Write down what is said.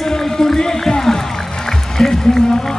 Iturrieta, qué jugador.